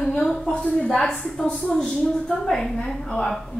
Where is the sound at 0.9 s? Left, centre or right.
Centre.